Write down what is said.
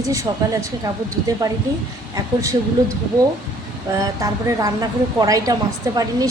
সকালে আজকে কাপড় ধুতে পারিনি, এখন সেগুলো ধুবো। তারপরে রান্না করে কড়াইটা মাজতে পারিনি।